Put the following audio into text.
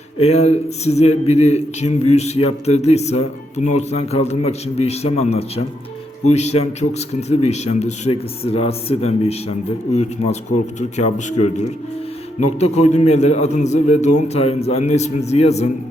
Eğer size biri cin büyüsü yaptırdıysa bunu ortadan kaldırmak için bir işlem anlatacağım. Bu işlem çok sıkıntılı bir işlemdir. Sürekli sizi rahatsız eden bir işlemdir. Uyutmaz, korkutur, kabus gördürür. Nokta koyduğum yerlere adınızı ve doğum tarihinizi, anne isminizi yazın.